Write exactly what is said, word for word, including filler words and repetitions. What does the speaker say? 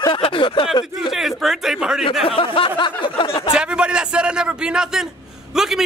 I have to D J his birthday party now. To everybody that said I'd never be nothing, look at me.